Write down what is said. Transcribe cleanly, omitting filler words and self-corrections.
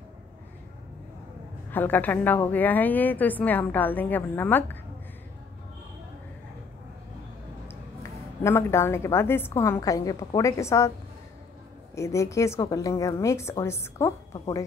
हल्का ठंडा हो गया है ये, तो इसमें हम डाल देंगे अब नमक। नमक डालने के बाद इसको हम खाएंगे पकोड़े के साथ। ये देखिए, इसको कर लेंगे हम मिक्स और इसको पकोड़े।